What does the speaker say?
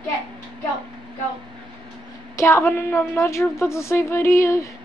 Get, go, go. Calvin, I'm not sure if that's a safe idea.